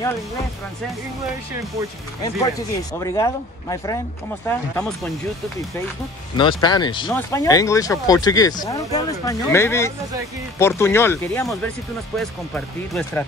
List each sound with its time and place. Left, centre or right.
2.2 s speech: centre
6.3 s speech: centre